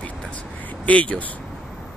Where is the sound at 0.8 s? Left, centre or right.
Left.